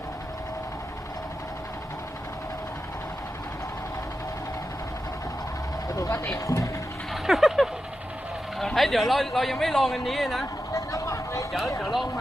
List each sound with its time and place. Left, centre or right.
5.9 s vehicle: left
6.3 s speech: left
7.1 s a sound: centre
8.5 s a man's voice: centre
10.8 s vehicle: left
11.8 s a man's voice: centre